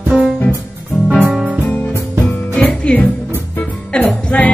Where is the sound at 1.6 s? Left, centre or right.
Left.